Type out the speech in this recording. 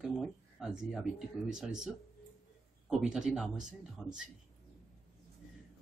মই আজি আবৃত্তি কৰিব বিচাৰিছোঁ। কবিতাটিৰ নাম হৈছে ধনশিৰি।